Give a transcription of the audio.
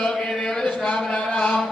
లోకే దేవదిష్టామదానాం.